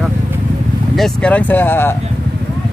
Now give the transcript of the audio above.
Guys, sekarang saya